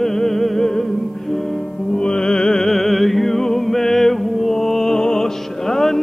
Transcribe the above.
where you may wash and